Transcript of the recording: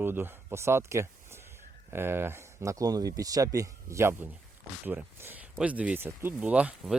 Приводу посадки на клоновій підщепі яблуні культури. Ось дивіться, тут була.